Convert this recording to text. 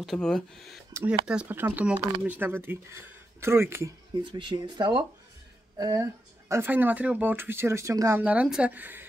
To były. Jak teraz patrzyłam, to mogłyby mieć nawet i trójki. Nic by się nie stało. Ale fajny materiał, bo oczywiście rozciągałam na ręce.